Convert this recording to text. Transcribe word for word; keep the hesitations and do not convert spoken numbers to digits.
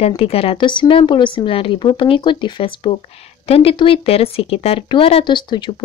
Dan tiga ratus sembilan puluh sembilan ribu pengikut di Facebook, dan di Twitter sekitar dua ratus tujuh puluh.